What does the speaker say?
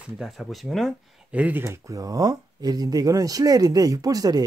자, 보시면은 LED가 있고요. LED인데 이거는 실내 LED인데 6V짜리.